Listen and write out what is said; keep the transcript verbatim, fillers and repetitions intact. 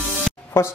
First.